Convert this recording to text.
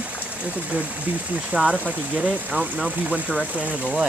There's a good, decent shot if I could get it. Oh, nope, he went directly under the leg.